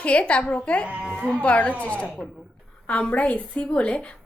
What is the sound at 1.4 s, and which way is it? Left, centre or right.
A woman's voice, left.